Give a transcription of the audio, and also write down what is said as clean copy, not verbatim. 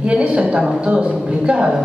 Y en eso estamos todos implicados.